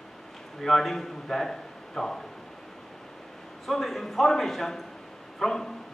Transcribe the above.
regarding to that topic. So the information from